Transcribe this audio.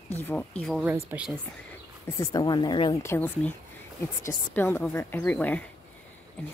Evil, evil rose bushes. This is the one that really kills me. It's just spilled over everywhere. And